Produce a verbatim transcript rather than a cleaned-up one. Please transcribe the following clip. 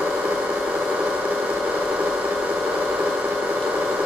(no speech)